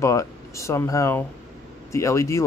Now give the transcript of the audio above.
But somehow the LED